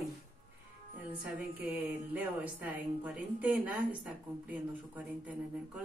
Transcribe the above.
Saben que Leo está en cuarentena, está cumpliendo su cuarentena en el colegio.